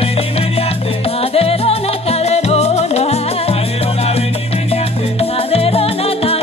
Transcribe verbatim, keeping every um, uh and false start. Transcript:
Caderona, caderona. Caderona,